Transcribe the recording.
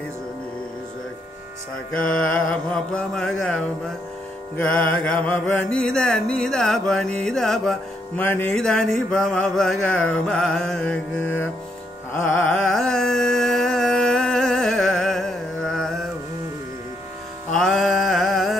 Sa ga ma pa ma ga ma ga ga ma pa ni da ni da pa ni da pa ma ni da ni pa ma pa ga ma ga a. A.